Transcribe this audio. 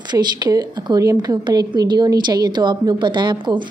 Fish के aquarium के ऊपर एक वीडियो नहीं चाहिए, तो आप लोग बताएं आपको।